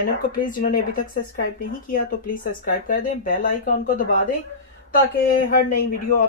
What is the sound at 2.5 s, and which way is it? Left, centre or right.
Speech, left.